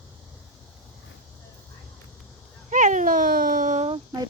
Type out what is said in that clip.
Hello, my